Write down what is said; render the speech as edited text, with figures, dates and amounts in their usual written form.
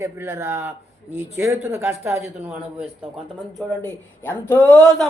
ప్రియులరా, నీ చేతుల కష్టార్జితం నువ్వు అనుభవిస్తావు. కొంతమంది చూడండి, ఎంతో.